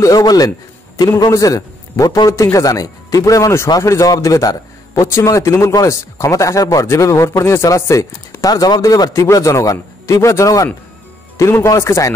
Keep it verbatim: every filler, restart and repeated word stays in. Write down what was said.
এও বললেন, তৃণমূল কংগ্রেসের ভোট পরবর্তী হিংসা জানে, ত্রিপুরার মানুষ সরাসরি জবাব দেবে তার। পশ্চিমবঙ্গে তৃণমূল কংগ্রেস ক্ষমতায় আসার পর যেভাবে ভোট প্রতিহিংসা চালাচ্ছে তার জবাব দেবে এবার ত্রিপুরার জনগণ। ত্রিপুরার জনগণ তৃণমূল কংগ্রেসকে চায় না।